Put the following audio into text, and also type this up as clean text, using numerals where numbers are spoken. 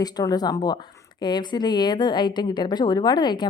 ഇഷ്ടമുള്ളൊരു സംഭവമാണ് KFCയിൽ ഏത് ഐറ്റം കിട്ടിയാലും. പക്ഷേ ഒരുപാട് കഴിക്കാൻ.